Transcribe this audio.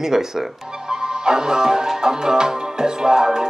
의미가 있어요.